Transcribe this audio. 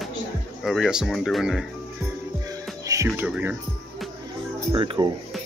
Oh, we got someone doing a shoot over here. Very cool.